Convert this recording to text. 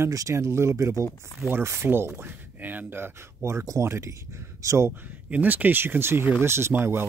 Understand a little bit about water flow and water quantity. So in this case, you can see here, this is my well.